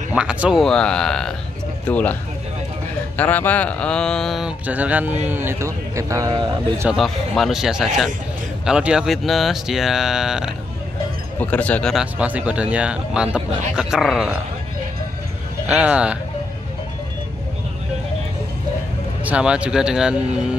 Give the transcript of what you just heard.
Maco, wah, itulah. Karena apa? Berdasarkan itu kita ambil contoh manusia saja. Kalau dia fitness, dia bekerja keras, pasti badannya mantep, keker. Nah, sama juga dengan